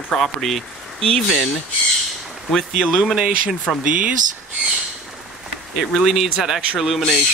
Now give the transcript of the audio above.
Property, even with the illumination from these, it really needs that extra illumination.